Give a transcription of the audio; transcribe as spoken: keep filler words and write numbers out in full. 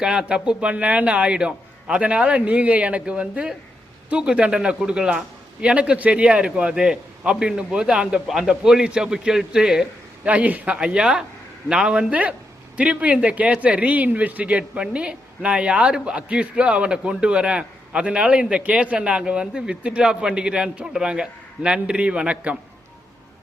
நான் தப்பு பண்ணேன்னு ஆகிடும். அதனால் நீங்கள் எனக்கு வந்து தூக்கு தண்டனை கொடுக்கலாம், எனக்கு சரியாக இருக்கும் அது அப்படின்னும் போது அந்த அந்த போலீஸ் அபிஷியல்ஸு, ஐயா ஐயா நான் வந்து திருப்பி இந்த கேஸை ரீஇன்வெஸ்டிகேட் பண்ணி நான் யார் அக்யூஸ்டோ அவனை கொண்டு வரேன், அதனால் இந்த கேஸை நாங்கள் வந்து வித்ட்ரா பண்ணிக்கிறேன்னு சொல்கிறாங்க. நன்றி, வணக்கம்.